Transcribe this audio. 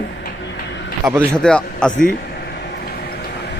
আপনাদের সাথে আছি।